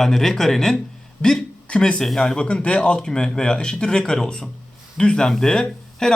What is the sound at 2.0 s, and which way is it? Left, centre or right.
Speech, centre.